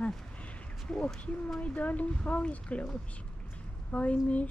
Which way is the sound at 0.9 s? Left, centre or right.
Left.